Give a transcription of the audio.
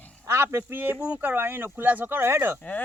આપણે પીએ બહુ કરવાનું, એનો ખુલાસો કરો હેડો.